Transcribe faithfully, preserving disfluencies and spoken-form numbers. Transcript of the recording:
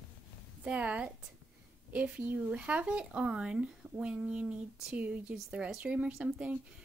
That if you have it on when you need to use the restroom or something,